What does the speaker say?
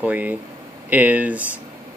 Is